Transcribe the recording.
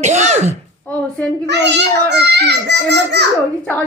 और हुसैन की भी होगी और अहमद की भी होगी। चार।